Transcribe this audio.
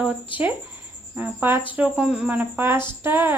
হচ্ছে 5 রকম, মানে 5টা।